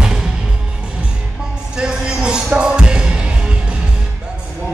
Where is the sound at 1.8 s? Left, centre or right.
Centre.